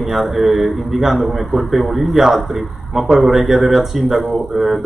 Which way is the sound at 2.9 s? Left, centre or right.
Right.